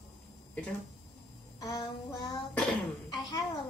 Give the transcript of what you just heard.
Your turn. Well, I have a